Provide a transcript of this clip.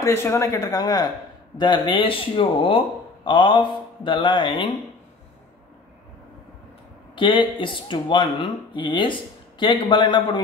Ratio தானே கேட்டிருக்காங்க. The ratio of the line k is to 1 is, கேக்கு பதிலா என்ன பண்ணுவீங்க?